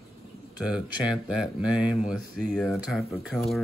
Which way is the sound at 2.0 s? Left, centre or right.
Centre.